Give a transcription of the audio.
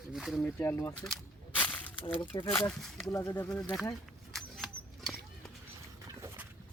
এর ভিতরে মেটে আলু আছে। আর এখন পেঁপে গাছগুলো যদি আপনাদের দেখাই।